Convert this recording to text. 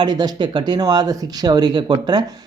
ಮಾಡಿದಷ್ಟೇ ಕಠಿಣವಾದ ಶಿಕ್ಷೆ ಅವರಿಗೆ ಕೊಟ್ಟರೆ.